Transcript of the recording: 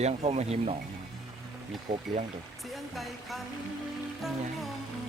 ลี้ยงเข้ามาหิมหนอง มีกบเลี้ยงตวย